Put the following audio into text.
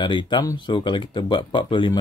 Lada hitam. So kalau kita buat 45